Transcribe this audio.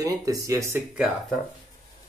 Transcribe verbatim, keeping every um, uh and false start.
Si è seccata.